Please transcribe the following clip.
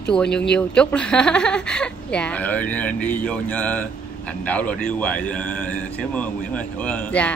Chùa nhiều nhiều chút. Dạ. Trời ơi, đi vô nhà hành đạo rồi đi hoài xíu Nguyễn ơi. Dạ.